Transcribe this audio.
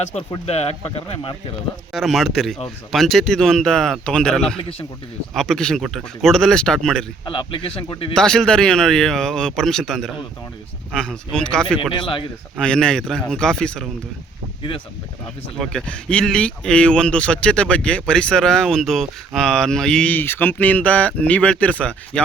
As per food act ಪ್ರಕಾರನೇ ಮಾಡ್ತಿರೋದು. ಪ್ರಕಾರ ಮಾಡ್ತೀರಿ. ಹೌದು ಸರ್. ಪಂಚಾಯತಿದು ಅಂತ ತೊಗೊಂದಿರಲ್ಲ? ಅಪ್ಲಿಕೇಶನ್ ಕೊಟ್ಟಿದ್ದೀವಿ ಸರ್. ಅಪ್ಲಿಕೇಶನ್ ಕೊಟ್ಟರೆ ಕೊಡದಲ್ಲೇ ಸ್ಟಾರ್ಟ್ ಮಾಡಿರಿ? ಅಲ್ಲ, ಅಪ್ಲಿಕೇಶನ್ ಕೊಟ್ಟಿದ್ದೀವಿ. ತಹಶೀಲ್ದಾರ್ ಏನಾರು ಪರ್ಮಿಷನ್ ತಂದಿರ? ಹೌದು, ತಗೊಂಡಿದ್ದೀವಿ ಸರ್. ಹಾಂ, ಒಂದು ಕಾಫಿ ಕೊಡಿ. ಎಲ್ಲ ಆಗಿದೆ ಸರ್. ಹಾಂ, ಎಣ್ಣೆ ಆಗೈತ್ರ? ಒಂದು ಕಾಫಿ ಸರ್ ಒಂದು. ಇದೆ ಸರ್, ಬೇಕಾದ್ರೆ ಆಫೀಸಲ್ಲಿ. ಓಕೆ, ಇಲ್ಲಿ ಈ ಒಂದು ಸ್ವಚ್ಛತೆ ಬಗ್ಗೆ, ಪರಿಸರ ಒಂದು ಈ ಕಂಪ್ನಿಯಿಂದ ನೀವು ಹೇಳ್ತೀರ ಸರ್.